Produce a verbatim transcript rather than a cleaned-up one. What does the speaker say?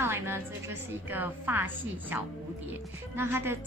下来呢，这个是一个发系小蝴蝶，那它的。